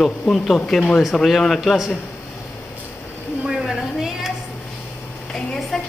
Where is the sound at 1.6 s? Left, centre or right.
Centre.